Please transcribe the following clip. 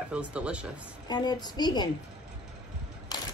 That feels delicious. And it's vegan.